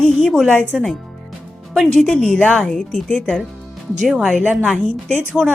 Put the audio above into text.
काहीही बोलायचं नाही. पण जिथे लीला आहे तिथे तर जे व्हायला नाही तेच होणार.